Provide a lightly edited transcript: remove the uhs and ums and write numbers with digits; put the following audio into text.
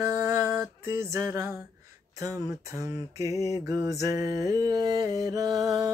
रात जरा थम थम के गुजर।